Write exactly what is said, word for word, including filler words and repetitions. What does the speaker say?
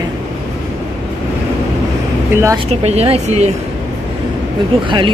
ये last stoppage है ना, इसीलिए बिल्कुल खाली।